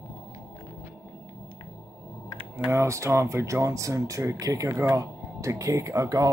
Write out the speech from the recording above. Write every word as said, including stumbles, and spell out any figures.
Now it's time for Johnson to kick a goal. To kick a goal.